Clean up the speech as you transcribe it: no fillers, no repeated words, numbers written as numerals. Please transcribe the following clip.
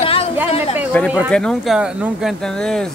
Ya me pegó. Pero ¿y por qué nunca entendés?